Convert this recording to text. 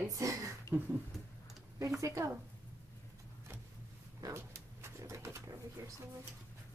Where does it go? Oh, over here somewhere.